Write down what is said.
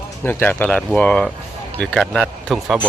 เนื่องจากตลาดวัวหรือกาดนัดทุ่งฟ้าบัว